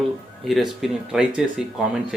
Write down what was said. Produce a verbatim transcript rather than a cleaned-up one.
ఈ రెసిపీని ట్రై చేసి కామెంట్ చేయండి.